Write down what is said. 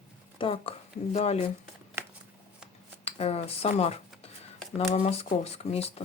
Так, далі. Самар, Новомосковськ, місто.